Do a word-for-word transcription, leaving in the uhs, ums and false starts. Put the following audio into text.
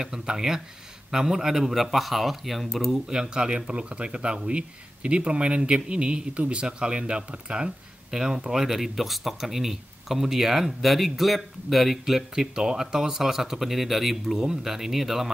Tentangnya. Namun ada beberapa hal yang baru yang kalian perlu kalian ketahui. Jadi permainan game ini itu bisa kalian dapatkan dengan memperoleh dari Dogs token ini. Kemudian dari Gleb dari Gleb Crypto atau salah satu pendiri dari Blum, dan ini adalah